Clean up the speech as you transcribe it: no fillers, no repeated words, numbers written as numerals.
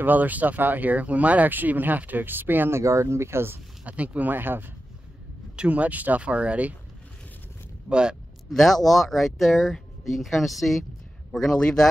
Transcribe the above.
Of other stuff out here. We might actually even have to expand the garden because I think we might have too much stuff already. But that lot right there, you can kind of see, we're going to leave that.